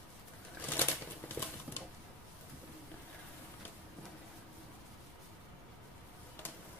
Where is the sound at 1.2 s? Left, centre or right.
Left.